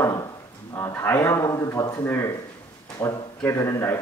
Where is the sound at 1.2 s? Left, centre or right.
Left.